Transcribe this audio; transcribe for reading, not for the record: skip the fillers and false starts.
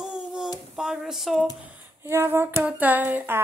Bye, so you have a good day.